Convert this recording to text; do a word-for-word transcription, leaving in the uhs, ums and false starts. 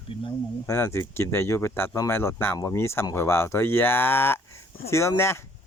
เป็นหนังหมู เพราะนั้นสิกินได้อยู่ไปตัดมาใหม่รดน้ำบ่มีซ้ำข่อยว่าตัวยะชิมน้ำแน่